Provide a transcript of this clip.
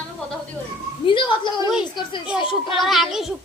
নিজে বদলা মিস করছে। শুক্রবার আগে।